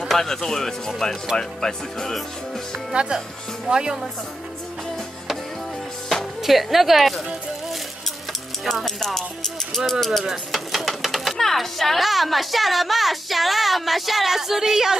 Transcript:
搬的时候我以为什么百事可乐。拿着，我要用那个。铁那个。要喷到哦。不不不不。马下啦，马下啦，马下啦，马下啦，苏里要。